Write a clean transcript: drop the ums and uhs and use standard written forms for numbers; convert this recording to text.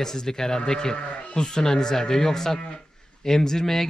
Sessizlik herhalde ki kuzusuna niza ediyor. Yoksa emzirmeye.